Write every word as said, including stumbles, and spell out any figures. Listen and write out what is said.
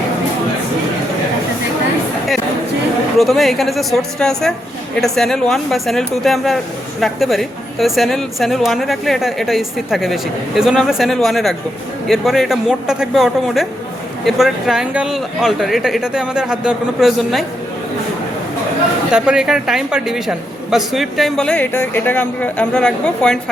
তার সাথে একটা প্রথমে এখানে যে সোর্সটা আছে, এটা চ্যানেল ওয়ান বা চ্যানেল টুতে আমরা রাখতে পারি। তবে চ্যানেল চ্যানেল ওয়ানে রাখলে এটা এটা স্থির থাকে বেশি, এজন্য আমরা চ্যানেল ওয়ানে রাখবো। এরপরে এটা মোডটা থাকবে অটো মোডে। এরপরে ট্রায়াঙ্গেল অল্টার, এটা এটাতে আমাদের হাত দেওয়ার কোনো প্রয়োজন নাই। তারপরে এখানে টাইম পার ডিভিশন বা সুইপ টাইম বলে, এটা এটাকে আমরা আমরা রাখবো পয়েন্ট।